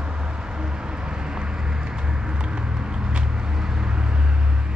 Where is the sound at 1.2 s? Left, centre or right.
Centre.